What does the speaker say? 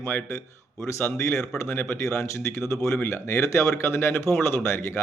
ഒരു സന്ധിയിൽ ഏർപ്പെടുന്നതിനെ പറ്റി ഇറാൻ ചിന്തിക്കുന്നത് പോലുമില്ല. നേരത്തെ അവർക്ക് അതിന്റെ അനുഭവം ഉള്ളതുകൊണ്ടായിരിക്കും.